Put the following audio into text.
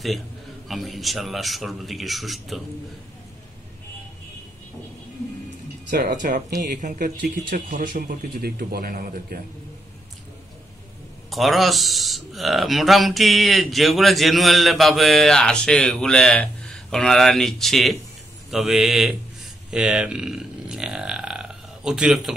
আমি ইনশাল্লাহ সর্বদিকে সুস্থ। স্যার, আচ্ছা, আপনি এখানকার চিকিৎসা খরচ সম্পর্কে যদি একটু বলেন আমাদেরকে। খরচ মোটামুটি যেগুলো জেনুয়াল ভাবে আসে এগুলো ওনারা নিচ্ছে, তবে অতিরিক্ত।